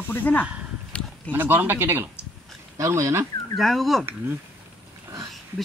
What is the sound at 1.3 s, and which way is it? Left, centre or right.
Speech, right.